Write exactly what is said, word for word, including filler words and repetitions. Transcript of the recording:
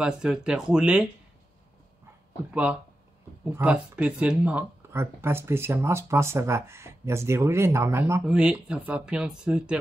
Va se dérouler ou pas? Ou pas spécialement? Pas spécialement, je pense que ça va bien se dérouler normalement. Oui, ça va bien se dérouler.